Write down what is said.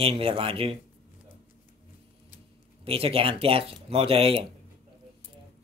Il nous l'a vendu. Payé ça 40 piastres, mort de rire.